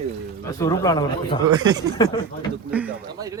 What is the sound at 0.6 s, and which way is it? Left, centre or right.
Speech, centre.